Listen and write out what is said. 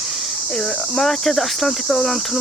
Malatya'da Arslantepe olan turnuva.